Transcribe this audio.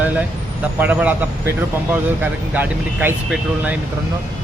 आहे. आता पटापट आता पेट्रोल पंपावर जाऊ, कारण की गाडीमध्ये काहीच पेट्रोल नाही मित्रांनो.